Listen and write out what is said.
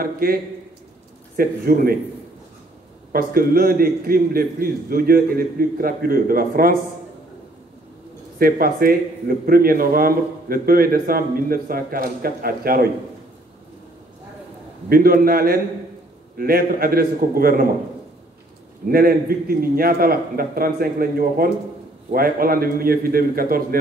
Marquer cette journée parce que l'un des crimes les plus odieux et les plus crapuleux de la France s'est passé le 1er novembre, le 1er décembre 1944 à Thiaroye. Bindoon naa leen lettre adressé ko gouvernement, ne leen victime yi ñaata la, ndax 35 lañ ñu waxoon, waaye Hollande bi mu ñëwee fii 2014.